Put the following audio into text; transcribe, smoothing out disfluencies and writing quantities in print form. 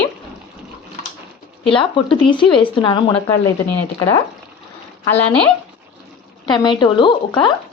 ఇలా పొట్టు తీసి వేస్తున్నాను మునక్కాడలు అయితే నేనైతే ఇక్కడ. అలానే టమాటోలు ఒక